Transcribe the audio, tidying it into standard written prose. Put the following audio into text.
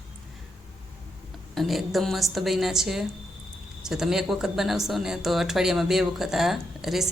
અને એકદમ મસ્ત બન્યા છે. જો તમે એક વખત બનાવશો ને તો અઠવાડિયામાં 2 વખત આ રેસીપી.